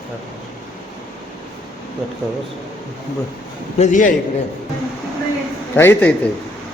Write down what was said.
लटका बस. बरं, नाही, या इकडे. काय इथे इथे.